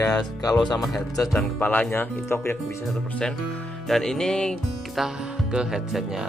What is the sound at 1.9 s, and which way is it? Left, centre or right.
Speech, left.